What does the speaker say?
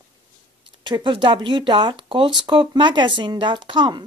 www.goldscopemagazine.com.